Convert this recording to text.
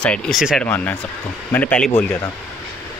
Side, इसी side मारना है सबको, मैंने पहले ही बोल दिया था।